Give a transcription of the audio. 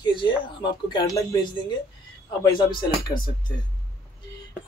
कीजिए, हम आपको कैटलॉग भेज देंगे, आप ऐसा भी सेलेक्ट कर सकते हैं।